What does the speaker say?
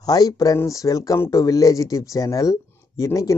Hi friends, welcome to village tip channel. இன்றைக்கி